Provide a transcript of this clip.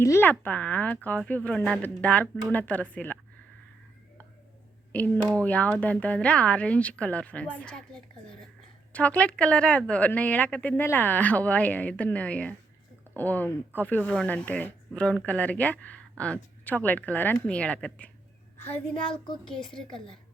ಇಲ್ಲಪ್ಪ, coffee brown ಅದು dark ಬ್ಲೂನ ತರಿಸಿಲ್ಲ. ಇನ್ನು ಯಾವುದಂತಂದರೆ orange colour friends. Chocolate colour. Chocolate colour ಅದು. ನಾ ಹೇಳಕತ್ತಿದ್ನಲ್ಲ ಇದನ್ನು ಕಾಫಿ ಬ್ರೌನ್ ಅಂತೇಳಿ, ಬ್ರೌನ್ ಕಲರ್ಗೆ ಚಾಕ್ಲೇಟ್ ಕಲರ್ ಅಂತ ನೀ ಹೇಳಕತ್ತಿ. 14 ಕೇಸರಿ ಕಲರ್.